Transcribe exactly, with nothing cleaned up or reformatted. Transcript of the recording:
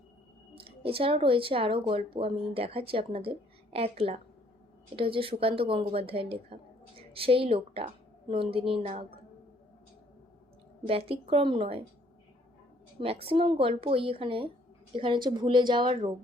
এছাড়াও রয়েছে আরও গল্প, আমি দেখাচ্ছি আপনাদের। একলা, এটা হচ্ছে সুকান্ত গঙ্গোপাধ্যায়ের লেখা। সেই লোকটা, নন্দিনী নাগ। ব্যতিক্রম নয়, ম্যাক্সিমাম গল্পই এখানে। এখানে হচ্ছে ভুলে যাওয়ার রোগ।